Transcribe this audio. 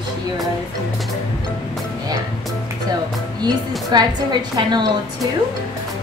Shira is here. Yeah. So you subscribe to her channel too.